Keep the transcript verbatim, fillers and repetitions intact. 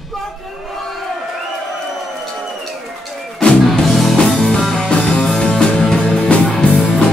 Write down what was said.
Rock and roll!